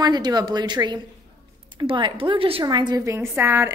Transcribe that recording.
Wanted to do a blue tree, but blue just reminds me of being sad.